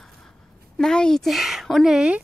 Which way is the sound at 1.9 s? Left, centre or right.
Centre.